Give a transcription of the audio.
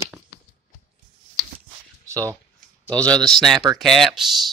So those are the snapper caps.